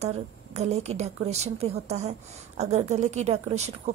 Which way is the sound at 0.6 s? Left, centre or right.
Right.